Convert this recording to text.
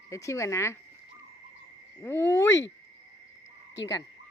เดี๋ยวชิมกันนะ อุ้ย กินกัน